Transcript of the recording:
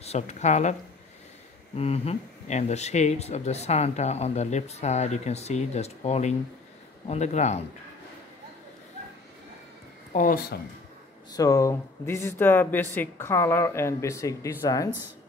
Soft color. And the shades of the Santa on the left side, you can see just falling on the ground. Awesome. So this is the basic color and basic designs.